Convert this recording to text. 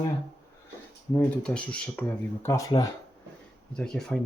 No i tu też już się pojawiły kafle i takie fajne.